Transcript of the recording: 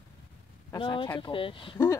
That's not No, it's a tadpole. fish.